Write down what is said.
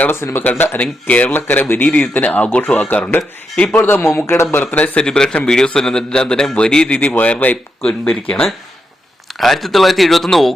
സിനിമക്കാരുടെ അല്ലെങ്കിൽ കേരളക്കര വലിയ രീതിയിൽ തന്നെ ആഘോഷമാക്കാറുണ്ട്. ഇപ്പോഴത്തെ മമ്മൂക്കയുടെ birthday celebration videos എല്ലാം തന്നെ വലിയ രീതിയിൽ വൈറലായി കൊണ്ടിരിക്കുകയാണ്. 1971.